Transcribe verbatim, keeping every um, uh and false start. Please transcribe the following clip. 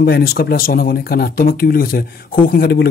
By n square plus one হ'বনে? কাৰণ আঠটো আমাক কি বুলি কৈছে? সৰু সংখ্যা দিবলৈ।